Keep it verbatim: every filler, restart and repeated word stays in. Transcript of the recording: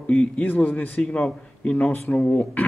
I izlazni signal i na osnovu.